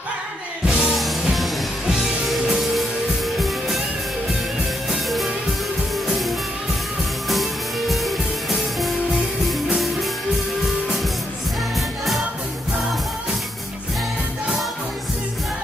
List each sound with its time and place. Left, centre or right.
0.7 s music: centre
7.9 s music: centre